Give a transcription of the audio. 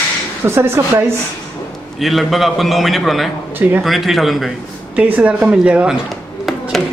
तो सर इसका प्राइस? ये लगभग आपको 9 महीने पुराना है। ठीक है। 23,000 का है। 23,000 का मिल जाएगा। हाँ जी। ठीक।